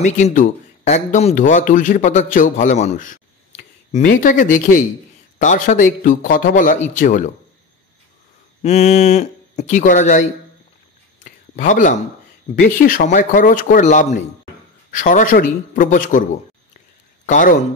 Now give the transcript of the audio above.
আমি কিন্তু একদম ধোয়া তুলসীর পাতার চেয়েও ভালো মানুষ। মেয়েটাকে দেখেই তার সাথে একটু কথা বলা ইচ্ছে হলো। কি করা যায়? ভাবলাম বেশি সময় খরচ করে লাভ নেই, সরাসরি প্রপোজ করব। কারণ।